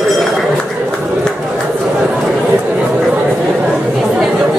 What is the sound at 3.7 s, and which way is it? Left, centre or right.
Chatter, centre.